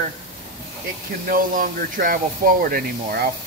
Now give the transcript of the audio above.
it can no longer travel forward anymore. I'll